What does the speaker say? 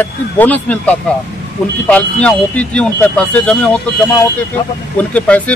Active bonus मिलता था, उनकी पॉलिसियां होती थी, उनके पैसे जमा होते थे, उनके पैसे।